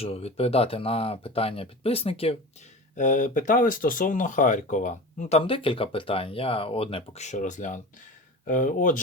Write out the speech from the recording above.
Відповідати на питання підписників. Питали стосовно Харкова. Ну, там декілька питань, я одне поки що розгляну. Отже,